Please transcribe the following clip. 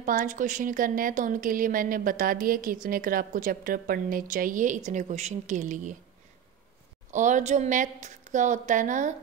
5 question करने हैं तो उनके लिए मैंने बता दिया कि इतने कर आपको चैप्टर पढ़ने चाहिए इतने क्वेश्चन के लिए। और जो मैथ का होता है ना।